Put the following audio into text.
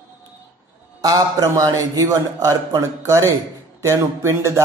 આ પ્રમાણે જીવન અર્પણ કરે તેનું પિંડદાન.